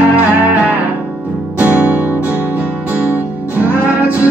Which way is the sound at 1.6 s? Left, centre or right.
Right.